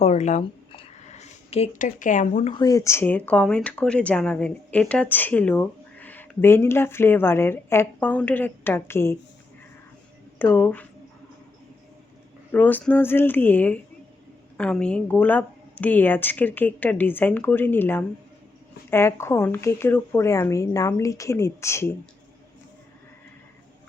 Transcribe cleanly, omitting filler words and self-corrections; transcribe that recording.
করলাম। কেকটা কেমন হয়েছে কমেন্ট করে জানাবেন। এটা ছিল ভ্যানিলা ফ্লেভারের 1 পাউন্ডের একটা কেক। তো রোজ নজেল দিয়ে আমি গোলাপ দিয়ে আজকের কেকটা ডিজাইন করে নিলাম। এখন কেকের উপরে আমি নাম লিখে নিচ্ছি।